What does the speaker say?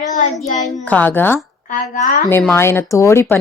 అధ్యాయము. కాగా కాగా మేము ఆయన తోడి.